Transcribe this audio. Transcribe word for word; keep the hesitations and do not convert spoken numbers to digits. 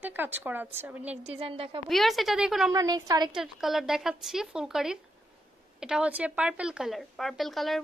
কাজ করা আছে। আমি নেক্সট ডিজাইন দেখাবো ভিউয়ার্স। এটা দেখুন, আমরা নেক্সট আরেকটা কালার দেখাচ্ছি ফুলকারির। এটা হচ্ছে purple colour, purple colour.